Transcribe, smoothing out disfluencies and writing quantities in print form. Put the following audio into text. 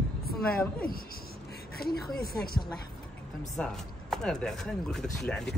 ما يرضيش، خليني خويا ساكت الله يحفظك. انت مزار، الله يرضي عليك، خليني نقول لك داكشي اللي عندي.